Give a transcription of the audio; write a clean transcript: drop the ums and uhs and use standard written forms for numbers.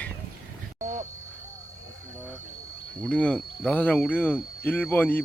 우리는 나사장 우리는 1번,